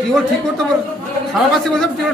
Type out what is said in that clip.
Tubewell ঠিক করতে খারাপ আছে বলছে, টিউবওয়েল।